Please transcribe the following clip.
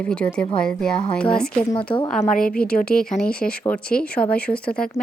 ভিডিওতে ভয়েস দেওয়া হয়নি। তো আজকের মতো আমার এই ভিডিওটি এখানেই শেষ করছি। সবাই সুস্থ থাকবেন।